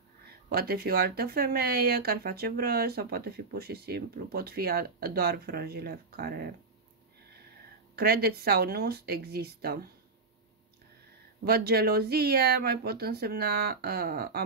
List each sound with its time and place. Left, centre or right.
0.5 s speech: right
7.9 s speech: right
11.4 s speech: right